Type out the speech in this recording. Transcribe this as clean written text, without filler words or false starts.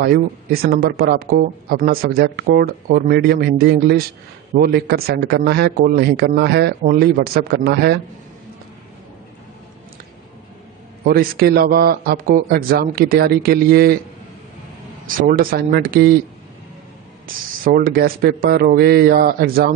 5 इस नंबर पर आपको अपना सब्जेक्ट कोड और मीडियम हिंदी इंग्लिश वो लिखकर सेंड करना है, कॉल नहीं करना है, ओनली व्हाट्सएप करना है। और इसके अलावा आपको एग्ज़ाम की तैयारी के लिए सोल्ड असाइनमेंट की, sold gas paper हो गए या एग्ज़ाम।